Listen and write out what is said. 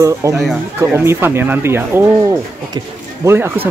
Ke Om Ivan ya nanti ya. Oh, oke. Boleh aku